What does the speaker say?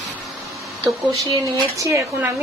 তো কষিয়ে নিয়েছি। এখন আমি